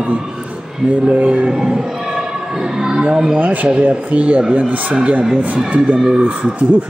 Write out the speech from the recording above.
Mais néanmoins, j'avais appris à bien distinguer un bon foutou d'un mauvais foutou.